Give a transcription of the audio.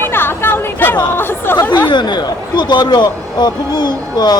တာအကောင်လေးကြိုက်ပါဆို တတိယနေတော့သူ့သွားပြီးတော့ဖူးဖူး။